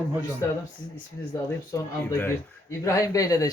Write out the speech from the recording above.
Üstadım sizin isminizi de alayım son anda İbrahim. İbrahim Bey'le de.